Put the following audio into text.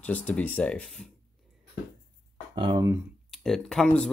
just to be safe. It comes